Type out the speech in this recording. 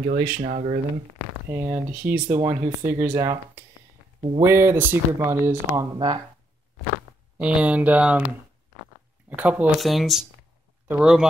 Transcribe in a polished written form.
Triangulation algorithm, and he's the one who figures out where the Secretbot is on the map. And a couple of things. The robot